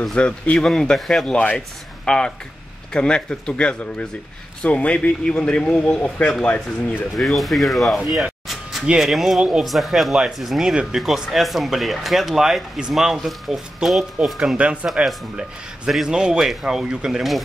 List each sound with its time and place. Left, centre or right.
0.0 s speech: centre
1.3 s speech: centre
7.2 s speech: centre
8.1 s a sound: centre
9.4 s speech: centre
14.6 s speech: centre
15.0 s speech: centre